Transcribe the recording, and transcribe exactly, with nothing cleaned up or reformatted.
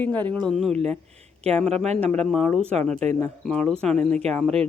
കാര്യങ്ങളൊന്നുമില്ല. ക്യാമറമാൻ നമ്മുടെ മാളൂസാണ് കേട്ടോ ഇന്ന്. മാളൂസാണ് ഇന്ന് ക്യാമറ.